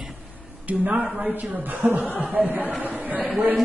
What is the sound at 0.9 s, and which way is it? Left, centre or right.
Speech, centre.